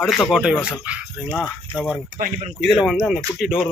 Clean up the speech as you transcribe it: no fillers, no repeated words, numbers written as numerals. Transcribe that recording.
அடுத்த கோட்டை வாசல் சரிங்களா? இதை பாருங்க, இதில் வந்து அந்த குட்டி டோர்.